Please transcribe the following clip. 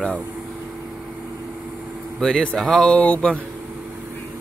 Though. But it's a whole bunch.